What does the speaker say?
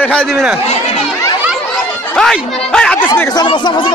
খাই দিবি না। এই এই।